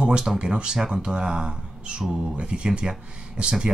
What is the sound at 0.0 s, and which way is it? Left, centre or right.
Speech, centre.